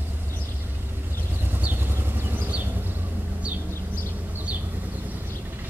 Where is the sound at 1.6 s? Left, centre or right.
Right.